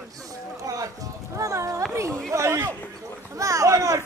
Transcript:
Mamma, apri. Vai! Vai!